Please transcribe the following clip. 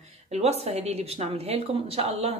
الوصفة هذه اللي باش نعملها لكم ان شاء الله.